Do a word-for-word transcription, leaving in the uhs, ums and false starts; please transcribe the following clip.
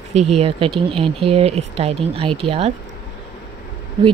Hair cutting and hair styling ideas.